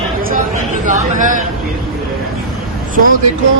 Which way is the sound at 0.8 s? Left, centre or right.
Right.